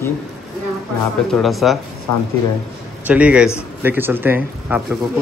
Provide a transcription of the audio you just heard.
यहाँ पे थोड़ा सा शांति रहे। चलिए गाइस लेके चलते हैं आप लोगों को।